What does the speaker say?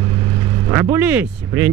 A polícia,